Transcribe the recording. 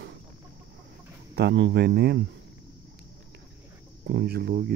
Tá no veneno com slug.